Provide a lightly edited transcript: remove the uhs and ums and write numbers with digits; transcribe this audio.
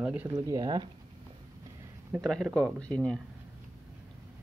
Lagi satu lagi ya. Ini terakhir kok bersihnya.